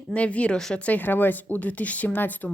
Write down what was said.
Не вірю, що цей гравець у 2017